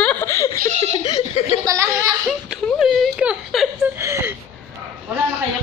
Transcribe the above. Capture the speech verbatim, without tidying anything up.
Doon ka lang ah. Tumayi ka. Wala na kayo.